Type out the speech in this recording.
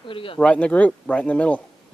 Where'd he go? Right in the group, right in the middle.